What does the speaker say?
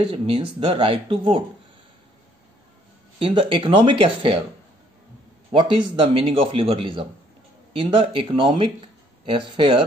Means the right to vote. In the economic sphere, what is the meaning of liberalism? In the economic sphere,